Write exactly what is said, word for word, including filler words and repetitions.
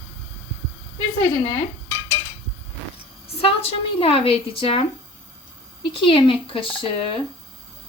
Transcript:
Üzerine salçamı ilave edeceğim. iki yemek kaşığı.